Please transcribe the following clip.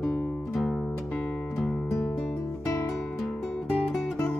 (no speech)